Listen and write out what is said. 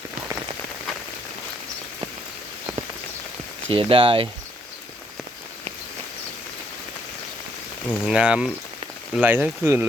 เสียดาย น้ำไหลทั้งคืนเลย